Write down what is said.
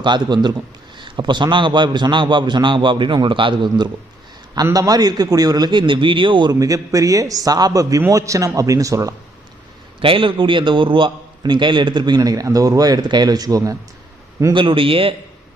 காதுக்கு வந்திருக்கும். அப்போ சொன்னாங்கப்பா, இப்படி சொன்னாங்கப்பா, இப்படி சொன்னாங்கப்பா அப்படின்னு உங்களோட காதுக்கு வந்திருக்கும். அந்த மாதிரி இருக்கக்கூடியவர்களுக்கு இந்த வீடியோ ஒரு மிகப்பெரிய சாப விமோச்சனம் அப்படின்னு சொல்லலாம். கையில் இருக்கக்கூடிய அந்த ஒரு ரூபா நீங்கள் கையில் எடுத்திருப்பீங்கன்னு நினைக்கிறேன். அந்த ஒரு ரூபா எடுத்து கையில் வச்சுக்கோங்க. உங்களுடைய